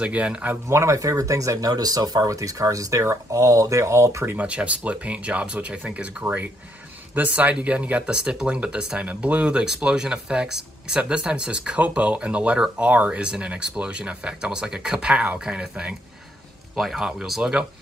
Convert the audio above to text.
Again, one of my favorite things I've noticed so far with these cars is they all pretty much have split paint jobs, which I think is great. This side, again, you got the stippling, but this time in blue, the explosion effects, except this time it says Copo and the letter R is in an explosion effect, almost like a kapow kind of thing. White Hot Wheels logo.